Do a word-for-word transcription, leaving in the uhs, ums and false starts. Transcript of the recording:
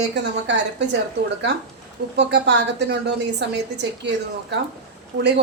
നമുക്ക് അരപ്പ് ചേർത്ത് കൊടുക്കാം. ഉപ്പൊക്കെ പാകത്തിനുണ്ടോ എന്ന് ഈ സമയത്ത് ചെക്ക് ചെയ്ത് നോക്കാം. പുളി.